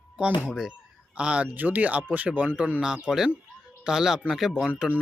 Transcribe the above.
কম হবে। আর যদি আপোষে বন্টন না করেন তাহলে আপনাকে বন্টন।